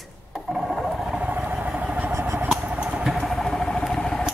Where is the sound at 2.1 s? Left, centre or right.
Right.